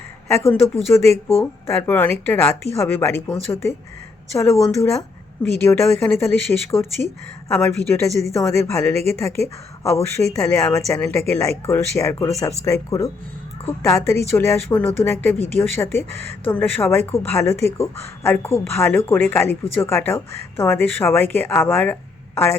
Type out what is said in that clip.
এখন তো পুজো দেখবো, তারপর অনেকটা রাতই হবে বাড়ি পৌঁছোতে। চলো বন্ধুরা, ভিডিওটাও এখানে তাহলে শেষ করছি। আমার ভিডিওটা যদি তোমাদের ভালো লেগে থাকে অবশ্যই তাহলে আমার চ্যানেলটাকে লাইক করো, শেয়ার করো, সাবস্ক্রাইব করো। খুব তাড়াতাড়ি চলে আসবো নতুন একটা ভিডিওর সাথে। তোমরা সবাই খুব ভালো থেকো আর খুব ভালো করে কালী পুজো কাটাও। তোমাদের সবাইকে আবার আর।